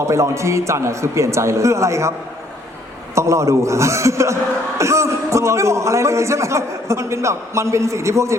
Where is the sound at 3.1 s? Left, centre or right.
Right.